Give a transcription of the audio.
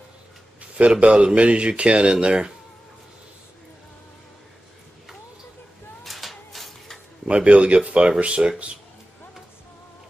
Fit about as many as you can in there. Might be able to get 5 or 6.